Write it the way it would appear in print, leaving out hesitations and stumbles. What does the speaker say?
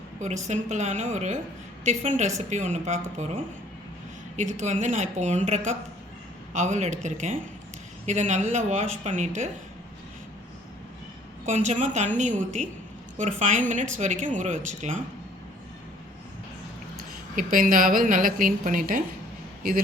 ஒரு சிம்பிளான ஒரு டிஃபன் ரெசிபி ஒன்று பார்க்க போகிறோம். இதுக்கு வந்து நான் இப்போ 1.5 கப் அவல் எடுத்திருக்கேன். இதை நல்லா வாஷ் பண்ணிவிட்டு கொஞ்சமாக தண்ணி ஊற்றி ஒரு 5 மினிட்ஸ் வரைக்கும் ஊற வச்சுக்கலாம். இப்போ இந்த அவல் நல்லா க்ளீன் பண்ணிட்டேன். இதில்.